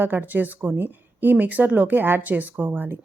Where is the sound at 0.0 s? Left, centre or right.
Right.